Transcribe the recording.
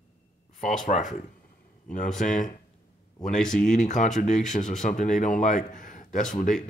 False prophet. You know what I'm saying? When they see any contradictions or something they don't like, that's what they.